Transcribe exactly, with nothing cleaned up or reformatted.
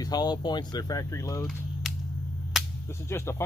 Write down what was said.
These hollow points, they're factory loads. This is just a fun.